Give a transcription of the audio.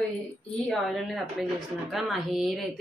ఈ ఆయిల్ అనేది అప్లై చేసినాక నా హెయిర్ అయితే.